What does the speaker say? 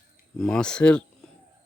মাছের।